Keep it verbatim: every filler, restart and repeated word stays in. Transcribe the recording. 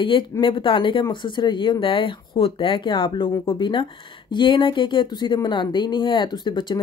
ये मैं बताने का मकसद सिर्फ ये होता है होता है कि आप लोगों को भी ना ये ना कहे कि ਤੁਸੀਂ ਤੇ ਮਨਾਉਂਦੇ ਹੀ ਨਹੀਂ ਹੈ, ਤੁਸੀਂ ਬੱਚੇ।